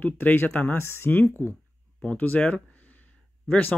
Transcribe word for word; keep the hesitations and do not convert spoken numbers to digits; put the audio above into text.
três já está na cinco ponto zero. Versão